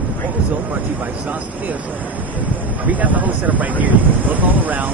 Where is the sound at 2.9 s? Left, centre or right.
Right.